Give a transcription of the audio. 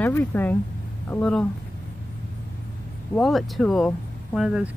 Everything. A little wallet tool, one of those.